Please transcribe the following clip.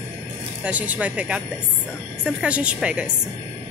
Então a gente vai pegar dessa. Sempre que a gente pega essa.